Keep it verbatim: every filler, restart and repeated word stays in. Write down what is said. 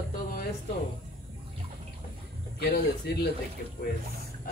Todo esto, quiero decirles de que pues.